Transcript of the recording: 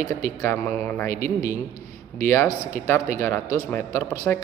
Ketika mengenai dinding, dia sekitar 300 meter per second.